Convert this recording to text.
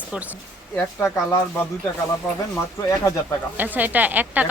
একটা কালার বা দুইটা কালার পাবেন মাত্র 1000 টাকা। আচ্ছা, এটা একটা।